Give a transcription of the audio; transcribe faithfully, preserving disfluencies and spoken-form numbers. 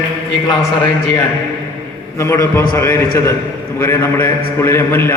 ഈ class arrange ചെയ്യാൻ നമ്മോടൊപ്പം സഹകരിച്ചത് നമുക്കറിയാം, നമ്മുടെ സ്കൂളിലെ മുൻ.